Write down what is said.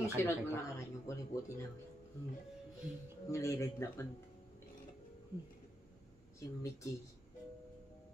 Yung sinod mo nakaraan yung kulay puti na. Nilired na konti. Yung may J.